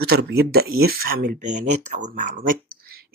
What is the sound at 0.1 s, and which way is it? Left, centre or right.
Speech, right.